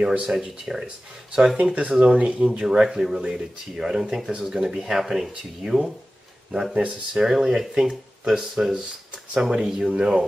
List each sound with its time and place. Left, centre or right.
0.3 s speech: centre
1.6 s speech: right